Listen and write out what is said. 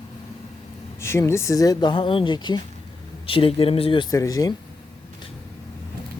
Şimdi size daha önceki çileklerimizi göstereceğim.